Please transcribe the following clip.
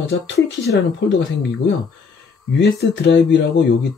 Toolkit이라는 폴더가 생기고요. US Drive라고 여기.